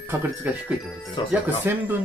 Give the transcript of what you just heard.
確率が低いと言われてる。そうそう。約1000分。